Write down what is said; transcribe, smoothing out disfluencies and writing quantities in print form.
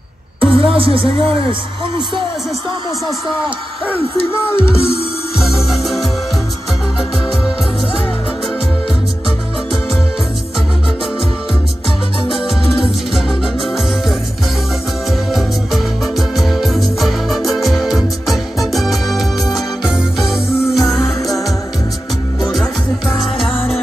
Muchas gracias, señores. Con ustedes estamos hasta el final. Nada podrá separar.